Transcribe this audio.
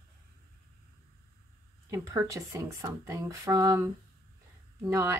And purchasing something from not